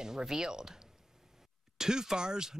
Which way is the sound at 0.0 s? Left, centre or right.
Right.